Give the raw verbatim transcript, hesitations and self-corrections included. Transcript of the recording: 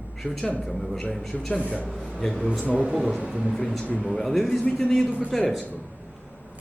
Шевченка. Ми вважаємо Шевченка якби основоположником української мови, але ви візьміть Енеїду Котляревського.